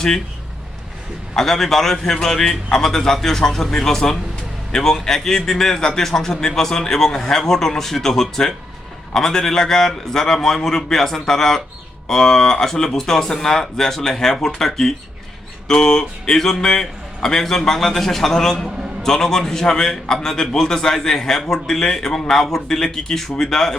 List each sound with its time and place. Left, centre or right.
1.4 s speech: centre